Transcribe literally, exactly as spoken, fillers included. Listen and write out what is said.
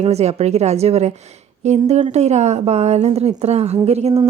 ചെയ്യും. അപ്പോഴേക്ക് രാജീവ് പറയാം, എന്ത് കണ്ടിട്ടാ ഈ രാ ബാലേന്ദ്രൻ ഇത്ര അഹങ്കരിക്കുന്നു?